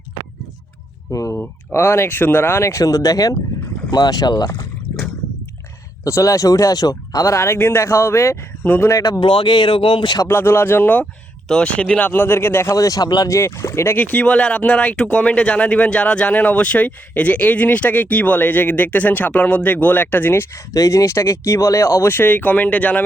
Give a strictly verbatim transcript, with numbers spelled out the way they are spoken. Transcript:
হুম, অনেক সুন্দর, অনেক সুন্দর, দেখেন মাশাল্লাহ। তো চলে আসো, উঠে আসো। আবার আরেকদিন দেখা হবে নতুন একটা ব্লগে এরকম শাপলা তোলার জন্য। তো সেদিন আপনাদেরকে দেখাবো যে শাপলার যে এটাকে কি বলে, আর আপনারা একটু কমেন্টে জানা দিবেন যারা জানেন অবশ্যই, এই যে এই জিনিসটাকে কি বলে। এই যে দেখতেছেন শাপলার মধ্যে গোল একটা জিনিস, তো এই জিনিসটাকে কি বলে অবশ্যই কমেন্টে জানাবেন।